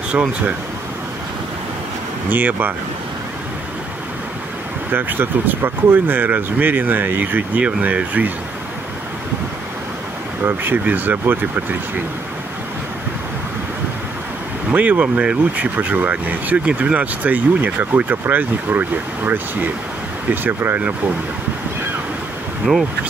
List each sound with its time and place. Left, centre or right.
2.2 s speech: right
4.9 s speech: right
10.4 s speech: right
14.7 s speech: right